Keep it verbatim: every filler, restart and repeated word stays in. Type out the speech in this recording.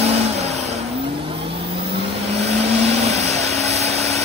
(no speech)